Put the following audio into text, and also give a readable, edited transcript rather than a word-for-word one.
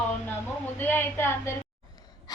బాగున్నాము. ముందుగా అయితే అందరికి.